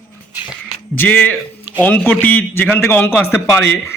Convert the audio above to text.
যে অঙ্কটি যেখান থেকে অঙ্ক আসতে পারে।